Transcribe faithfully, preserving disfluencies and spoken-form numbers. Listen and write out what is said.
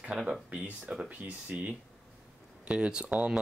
Kind of a beast of a P C. It's almost.